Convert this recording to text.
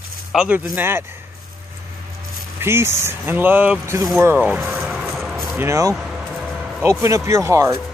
Other than that, peace and love to the world. You know, open up your heart.